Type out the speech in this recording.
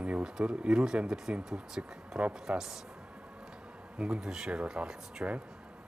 Үйлдвэр, эрүүл амьдралын төв цэг Pro Plus мөнгөн түншээр бол оролцож байна.